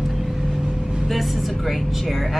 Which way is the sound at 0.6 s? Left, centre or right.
Centre.